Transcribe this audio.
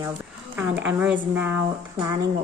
And Emma is now planning what